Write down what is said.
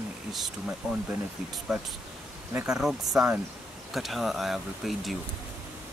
Is to my own benefit, but like a rogue son, look at how I have repaid you.